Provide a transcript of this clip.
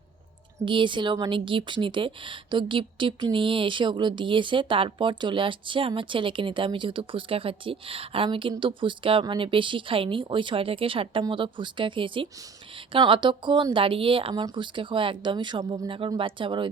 গিয়েছিল মানে গিফট নিতে, তো গিফট টিফট নিয়ে এসে ওগুলো দিয়েছে। তারপর চলে আসছে আমার ছেলেকে নিতে। আমি যেহেতু ফুচকা খাচ্ছি, আর আমি কিন্তু ফুচকা মানে বেশি খাইনি, ওই 6 থেকে 7টার মতো ফুচকা খেয়েছি, কারণ অতক্ষণ দাঁড়িয়ে আমার ফুচকা খাওয়া একদমই সম্ভব না, কারণ বাচ্চা আবার ওই।